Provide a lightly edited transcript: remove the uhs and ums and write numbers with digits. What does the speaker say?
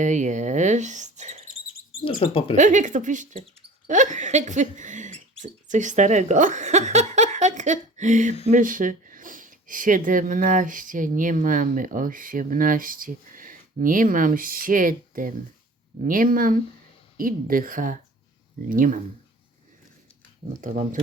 Jest. No to poproszę. Jak to piszczy. Jakby coś starego. Myszy. 17 nie mamy, 18 nie mam, 7 nie mam i dycha nie mam. No to mam.